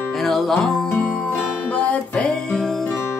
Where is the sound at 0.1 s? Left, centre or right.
Centre.